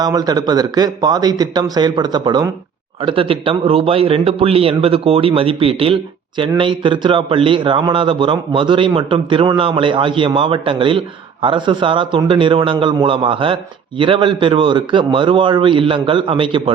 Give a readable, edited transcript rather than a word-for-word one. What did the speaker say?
தடுப்பதற்கு பாதை திட்டம் செயல்படுத்தப்படும். அடுத்த திட்டம் ரூபாய் 2.80 கோடி மதிப்பீட்டில் சென்னை, திருச்சிராப்பள்ளி, ராமநாதபுரம், மதுரை மற்றும் திருவண்ணாமலை ஆகிய மாவட்டங்களில் அரசு சாரா தொண்டு நிறுவனங்கள் மூலமாக இரவல் பெறுவோருக்கு மறுவாழ்வு இல்லங்கள் அமைக்கப்படும்.